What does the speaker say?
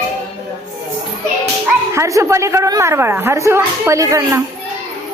हर्षू, पलीकडून मार बाळा. हर्षू, पलीकडनं.